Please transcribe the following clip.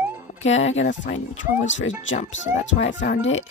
Okay, I gotta find which one was for his jump, so that's why I found it.